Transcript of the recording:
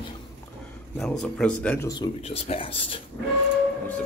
That was a presidential suite we just passed. There's the